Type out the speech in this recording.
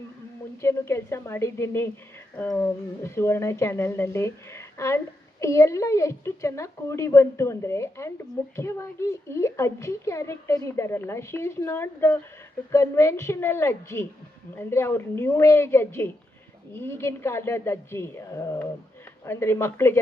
ಮುಂಚೆನೂ ಕೆಲಸ ಮಾಡಿದ್ದೀನಿ ಸುವರ್ಣ ಚಾನೆಲ್ನಲ್ಲಿ. ಆ್ಯಂಡ್ ಎಲ್ಲ ಎಷ್ಟು ಚೆನ್ನಾಗಿ ಕೂಡಿ ಬಂತು ಅಂದರೆ, ಆ್ಯಂಡ್ ಮುಖ್ಯವಾಗಿ ಈ ಅಜ್ಜಿ ಕ್ಯಾರೆಕ್ಟರ್ ಇದ್ದಾರಲ್ಲ, she is not the conventional ಅಜ್ಜಿ. ಅಂದರೆ ಅವ್ರು ನ್ಯೂ ಏಜ್ ಅಜ್ಜಿ, ಈಗಿನ ಕಾಲದ ಅಜ್ಜಿ, ಅಂದರೆ ಮಕ್ಕಳ.